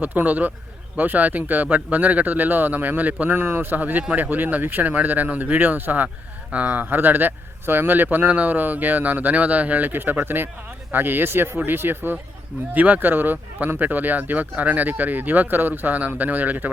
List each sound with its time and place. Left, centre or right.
0.0 s speech: right